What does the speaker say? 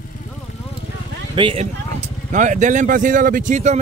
No, denle un pasito a los bichitos.